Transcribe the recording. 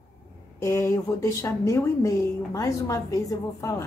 Eu vou deixar meu e-mail, mais uma vez eu vou falar.